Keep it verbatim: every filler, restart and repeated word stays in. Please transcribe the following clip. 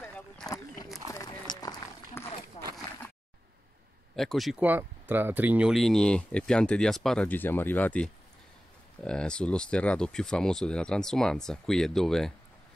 Eccoci qua, tra trignolini e piante di asparagi siamo arrivati eh, sullo sterrato più famoso della transumanza. Qui è dove